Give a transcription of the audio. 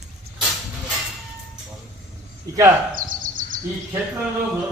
ఇక ఈ క్షేత్రంలో.